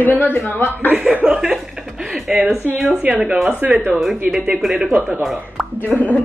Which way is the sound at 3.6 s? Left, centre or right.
Right.